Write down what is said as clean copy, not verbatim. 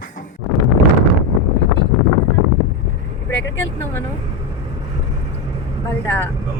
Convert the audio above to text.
ఇప్పుడు ఎక్కడికి వెళ్తున్నాం మనం? బల్డా.